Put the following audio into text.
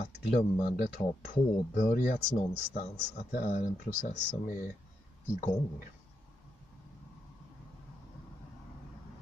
Att glömmandet har påbörjats någonstans, att det är en process som är igång.